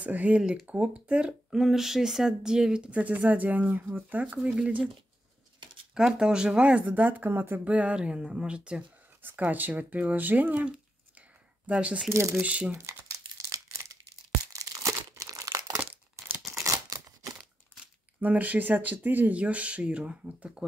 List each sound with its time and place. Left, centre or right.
0.0 s speech: right
1.6 s speech: centre
5.9 s speech: centre; by 7.6 s right
7.6 s speech: right
9.2 s speech: right
12.1 s speech: right
12.4 s speech: right
13.5 s crumpling: right
16.4 s scissors: right
18.2 s speech: right